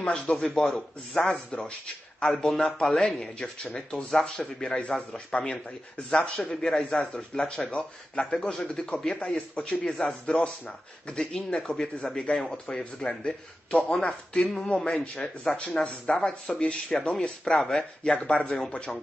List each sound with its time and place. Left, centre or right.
0.0 s a man's voice: centre
3.9 s a man's voice: centre
9.3 s a man's voice: centre